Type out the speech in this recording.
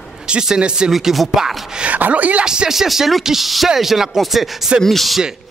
Si ce n'est celui qui vous parle. Alors il a cherché celui qui cherche la conseil, c'est Michée.